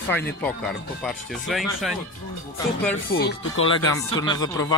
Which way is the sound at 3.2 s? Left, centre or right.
Left.